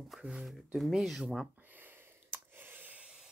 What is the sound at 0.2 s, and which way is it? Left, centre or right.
Speech, centre.